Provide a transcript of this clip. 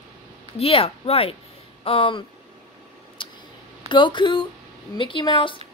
Yeah, right. Goku, Mickey Mouse,